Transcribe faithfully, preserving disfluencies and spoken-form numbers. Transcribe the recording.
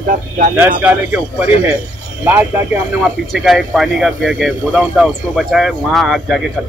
दस गाले के ऊपर ही है। लास्ट जाके हमने वहाँ पीछे का एक पानी का गोदाम था, उसको बचाया, वहाँ आग जाके खत्म।